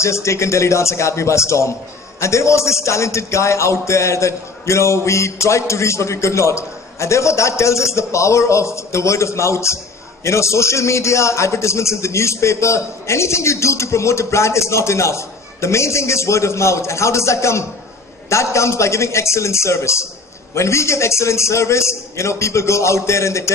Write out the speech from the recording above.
Just taken Delhi Dance Academy by storm. And there was this talented guy out there that, you know, we tried to reach but we could not. And therefore that tells us the power of the word of mouth. You know, social media, advertisements in the newspaper, anything you do to promote a brand is not enough. The main thing is word of mouth. And how does that come? That comes by giving excellent service. When we give excellent service, you know, people go out there and they tell